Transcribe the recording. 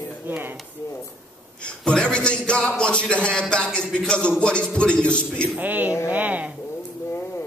Yes. But everything God wants you to have back is because of what he's put in your spirit. Amen. Amen.